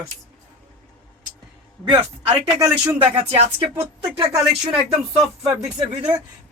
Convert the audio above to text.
Viewers, আরেকটা collection দেখাচ্ছি। আজকে প্রত্যেকটা কালেকশন একদম সফট ফ্যাব্রিক্সের ভিতরে।